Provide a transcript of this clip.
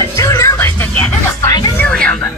Two numbers together to find a new number.